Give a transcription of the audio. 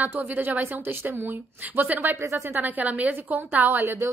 Na tua vida já vai ser um testemunho. Você não vai precisar sentar naquela mesa e contar, olha, Deus